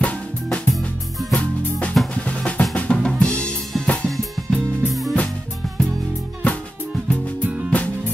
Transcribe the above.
(no speech)